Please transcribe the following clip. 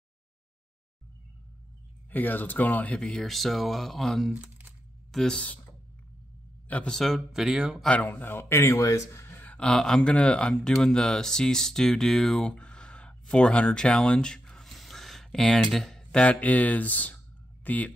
Hey guys, what's going on? Hippie here. So on this episode, video, I don't know. Anyways, I'm doing the Cstew 400 challenge, and that is the